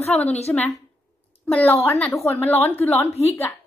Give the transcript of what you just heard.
เข้ามาตรงนี้ใช่ไหม มันร้อนอ่ะทุกคนมันร้อนคือร้อนพริกอ่ะ